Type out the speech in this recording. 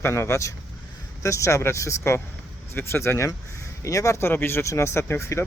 Planować. Też trzeba brać wszystko z wyprzedzeniem i nie warto robić rzeczy na ostatnią chwilę.